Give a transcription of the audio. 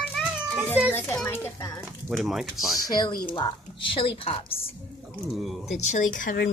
And then look at Micah found. What did Micah find? Chili Pops. Ooh. The chili covered.